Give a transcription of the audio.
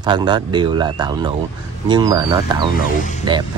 Phân đó đều là tạo nụ, nhưng mà nó tạo nụ đẹp.